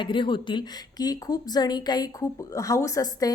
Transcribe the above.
Agree होतील की खूप जणी काही खूप हौस असते.